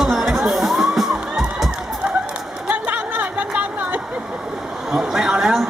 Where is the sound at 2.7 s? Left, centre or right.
Right.